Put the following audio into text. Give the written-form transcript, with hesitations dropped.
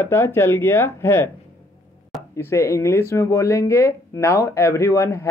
पता चल गया है। इसे इंग्लिश में बोलेंगे, now everyone.